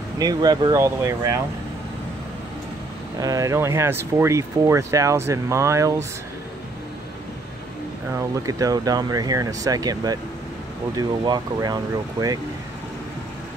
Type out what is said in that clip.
New rubber all the way around. It only has 44,000 miles. I'll look at the odometer here in a second, but we'll do a walk around real quick.